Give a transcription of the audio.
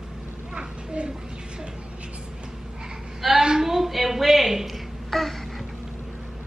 Move away.